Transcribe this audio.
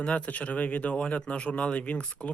Це черговий відеоогляд на журнали Winx Club.